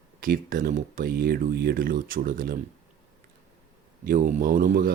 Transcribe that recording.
కీర్తన 37:7లో చూడగలం. నీవు మౌనముగా